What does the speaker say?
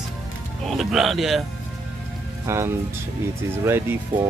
On the ground here, and it is ready for